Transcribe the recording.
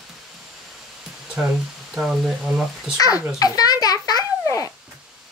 Turn down the and up the screen resolution. I found it! I found it!